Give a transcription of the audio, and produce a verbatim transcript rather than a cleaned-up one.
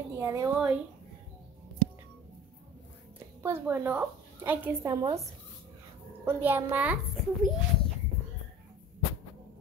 El día de hoy, pues bueno, aquí estamos un día más. Uy.